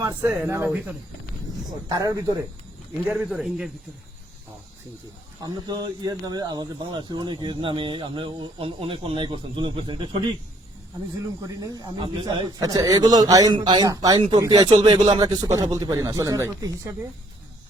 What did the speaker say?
মারছে না ভিতরে। তারের ভিতরে, ইন্ডিয়ার ভিতরে, ইন্ডিয়ার ভিতরে। আমরা তো ইয়ের নামে আমাদের বাংলাদেশের অনেকের নামে আমরা অনেক অন্যায় করছেন, জুলুম করছেন, এটা সঠিক? আমি জুলুম করি নাই, আমি বিচার করছি। আচ্ছা, এগুলো আইন আইন আইন প্রক্রিয়ায় চলবে, এগুলো আমরা কিছু কথা বলতে পারি না। চলেন ভাই। বিচারপতি হিসাবে।